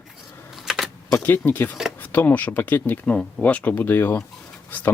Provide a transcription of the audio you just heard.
Пакетників в тому, що пакетник, ну, важко буде його встановити.